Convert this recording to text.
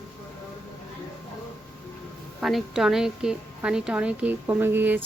পানিটা অনেকই কমে গিয়েছে।